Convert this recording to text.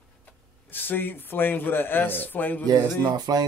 C, Flames with a S, Flames with a Z. No, Flames.